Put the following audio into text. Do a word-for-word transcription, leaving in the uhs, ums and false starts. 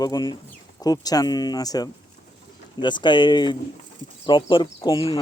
बघून खूप छान असं जसं काय प्रॉपर कोंब.